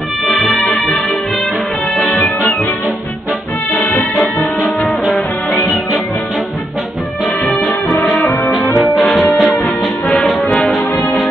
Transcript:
(no speech)